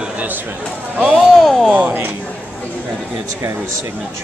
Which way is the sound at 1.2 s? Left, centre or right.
Centre.